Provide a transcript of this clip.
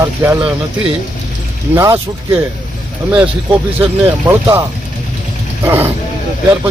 ખ્યાલ નથી. ના છૂટકે અમે શીખ ઓફિસરને મળતા ત્યાર પછી.